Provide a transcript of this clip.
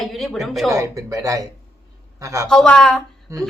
อยู่ที่บุญน้ำโชค เป็นไปได้นะครับ เพราะว่า อืม